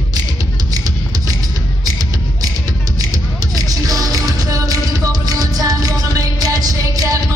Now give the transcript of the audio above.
She going to the club looking for a good time, gonna make that shake that.